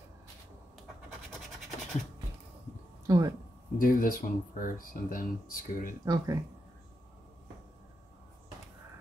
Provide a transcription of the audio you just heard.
What? Do this one first and then scoot it. Okay.